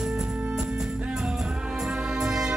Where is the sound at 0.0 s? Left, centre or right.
Centre.